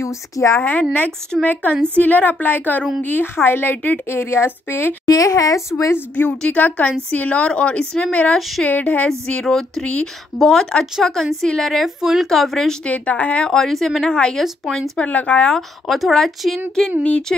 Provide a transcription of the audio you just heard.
Use किया है। Next मैं कंसीलर अप्लाई करूंगी हाईलाइटेड एरियाज पे। ये है स्विस ब्यूटी का कंसीलर और इसमें मेरा शेड है 03। बहुत अच्छा कंसीलर है, फुल कवरेज देता है और इसे मैंने हाईएस्ट पॉइंट्स पर लगाया और थोड़ा चिन के नीचे।